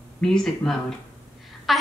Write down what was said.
Music mode. I